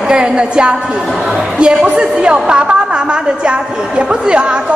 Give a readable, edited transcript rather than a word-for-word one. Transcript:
个人的家庭，也不是只有爸爸妈妈的家庭，也不只有阿公。